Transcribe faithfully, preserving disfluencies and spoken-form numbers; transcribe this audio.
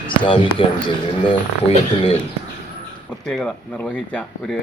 സ്ഥാപിക്കുകയാണ് ചെയ്തത്. ഇന്ന് പൂയപ്പള്ളിയിൽ പ്രത്യേകത നിർവഹിച്ച ഒരു.